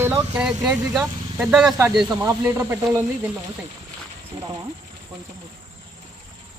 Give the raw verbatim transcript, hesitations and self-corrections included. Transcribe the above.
క్రేజీగా పెద్దగా స్టార్ట్ చేస్తాం. Half litre petrol ఉంది దీంట్లో. ఉంటాయి కొంచెం.